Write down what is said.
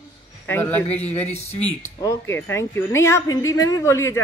Thank you. Your language is very sweet. Okay, thank you. नहीं, आप हिंदी में भी बोलिए।